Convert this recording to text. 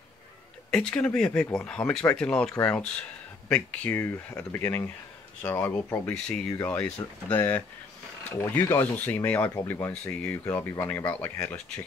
It's going to be a big one. I'm expecting large crowds, big queue at the beginning, so I will probably see you guys there. Or you guys will see me. I probably won't see you because I'll be running about like a headless chicken.